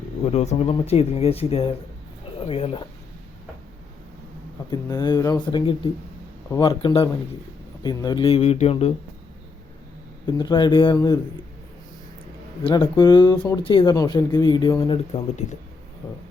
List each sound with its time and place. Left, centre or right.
0.3 s speech: left
4.7 s speech: centre
10.2 s speech: centre
12.6 s speech: centre